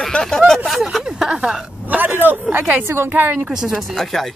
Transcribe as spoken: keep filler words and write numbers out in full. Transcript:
Had enough. Okay, so go on, carry on your Christmas message. Okay.